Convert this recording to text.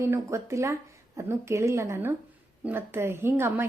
ಇನ್ನೂ ಗೊತ್ತಿಲ್ಲ, ಅದನ್ನೂ ಕೇಳಿಲ್ಲ ನಾನು. ಮತ್ತು ಹಿಂಗೆ ಅಮ್ಮ.